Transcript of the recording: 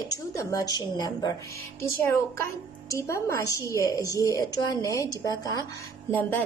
To the matching number. တီချယ်တို့ကိုက်ဒီဘက်မှာရှိတဲ့အရေအတွက်နဲ့ဒီဘက်ကနံပါတ်။